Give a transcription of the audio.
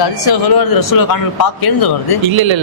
ஹதீஸ்ல சொல்லுவது ரசூலை காண பார்க்க வருது. இல்ல.